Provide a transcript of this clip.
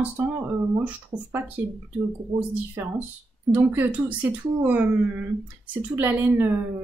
L'instant, moi je trouve pas qu'il y ait de grosses différences. Donc c'est tout de la laine.